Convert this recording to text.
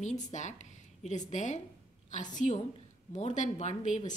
Means that it is then assumed more than one wave is